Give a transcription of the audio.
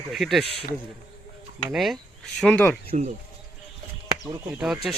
ফিটেস মানে সুন্দর। সুন্দর। এটা হচ্ছে।